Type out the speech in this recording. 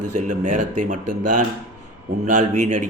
செல்லும் நேரத்தை மட்டும்தான் உன்னால் வீணடி.